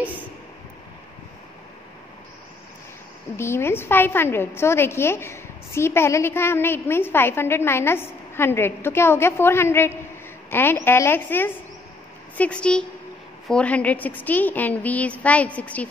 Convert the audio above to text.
D means 500. So देखिए C पहले लिखा है हमने, it means 500 minus 100, तो क्या हो गया 400, and LX is 60, 460 and V is 5, 60.